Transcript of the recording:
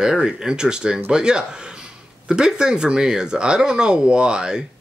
Very interesting. But yeah, the big thing for me is I don't know why.